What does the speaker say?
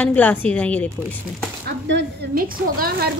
Glasses हैं ये देखो इसमें। अब तो मिक्स होगा हर।